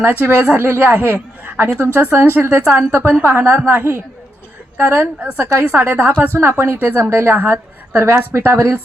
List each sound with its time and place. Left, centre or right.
0.0 s a woman's voice: right